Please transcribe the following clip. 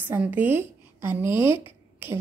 सन्ति अनेक।